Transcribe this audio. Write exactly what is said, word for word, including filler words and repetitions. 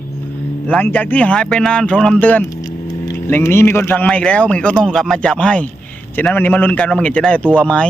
หลังจากที่หายไปนานสองสามเดือน แหล่งนี้มีคนสั่งมาอีกแล้วมันก็ต้องกลับมาจับให้ ฉะนั้นวันนี้มาลุ้นกันว่ามันจะได้ตัวไหม